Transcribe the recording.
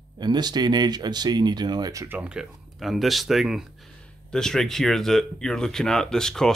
In this day and age, I'd say you need an electric drum kit. And this thing, this rig here that you're looking at, this cost